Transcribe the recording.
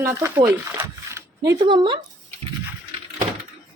না তো কই নেই তো মাম্মা।